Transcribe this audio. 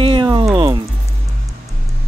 Damn.